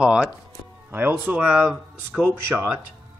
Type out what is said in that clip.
Hot. I also have Scope Shot.